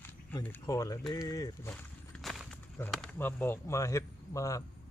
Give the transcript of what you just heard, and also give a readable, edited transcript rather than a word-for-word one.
มื้อนี้พอแล้วเด้พี่น้อง ก็มาบอกมาเฮ็ดมา